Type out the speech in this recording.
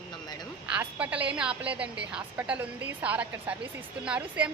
Madam. Hospital ఏమీ ఆపలేదండి, hospital ఉంది, sir అక్కడ సర్వీస్ ఇస్తున్నారు. సేమ్.